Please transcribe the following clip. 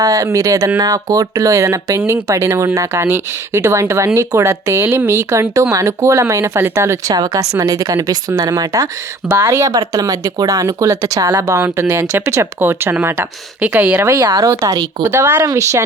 మీరు ఏదన్నా కోర్టులో ఏదన్నా పెండింగ్ పడిన ఉన్నా కానీ ఇటువంటివన్నీ కూడా తేలి మీకంటూ అనుకూలమైన ఫలితాలు వచ్చే అవకాశం అనేది కనిపిస్తుంది అనమాట. భార్యాభర్తల మధ్య కూడా అనుకూలత చాలా బాగుంటుంది అని చెప్పి చెప్పుకోవచ్చు అనమాట. ఇక 26వ తారీఖు బుధవారం విషయానికి.